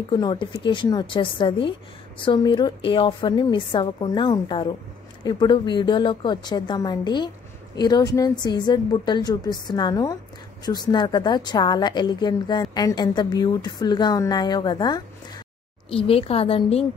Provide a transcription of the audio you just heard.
మీకు నోటిఫికేషన్ వచ్చేస్తుంది. సో మీరు ఏ ఆఫర్ని మిస్ అవ్వకుండా ఉంటారు. ఇప్పుడు వీడియోలోకి వచ్చేద్దామండి. ఈరోజు నేను సీజెడ్ బుట్టలు చూపిస్తున్నాను. చూస్తున్నారు కదా, చాలా ఎలిగెంట్గా అండ్ ఎంత బ్యూటిఫుల్గా ఉన్నాయో కదా. ఇవే కాదండి,